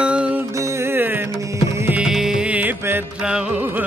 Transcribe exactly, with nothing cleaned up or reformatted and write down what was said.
நீ பெற்ற.